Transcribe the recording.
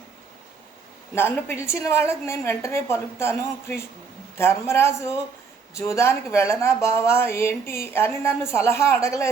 నన్ను పిలిచిన వాళ్ళకి నేను వెంటనే పలుకుతాను. ధర్మరాజు జూదానికి వెళ్ళనా బావా ఏంటి అని నన్ను సలహా అడగలేదు.